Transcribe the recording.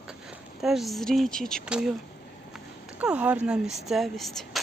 Теж з річечкою. Така гарна місцевість.